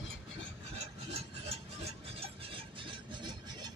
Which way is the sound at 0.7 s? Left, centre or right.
Right.